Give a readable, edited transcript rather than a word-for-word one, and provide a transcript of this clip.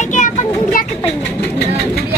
के अपन गुड़िया के पहिना।